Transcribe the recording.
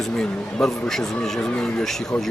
Zmienił, bardzo dużo się zmienił, jeśli chodzi